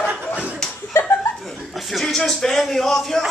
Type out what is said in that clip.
Did you just fan me off here?